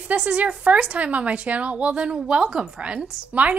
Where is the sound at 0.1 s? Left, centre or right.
Right.